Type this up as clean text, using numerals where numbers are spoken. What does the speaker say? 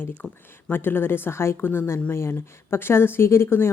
മറ്റുള്ളവരെ സഹായിക്കുന്നത് നന്മയാണ്. പക്ഷെ അത് സ്വീകരിക്കുന്ന.